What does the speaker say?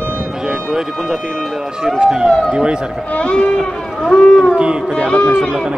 म्हणजे डोळे दिपून जातील अशी रोषणाई आहे, दिवाळीसारखं. तर नक्की कधी आलात म्हैसूरला तर.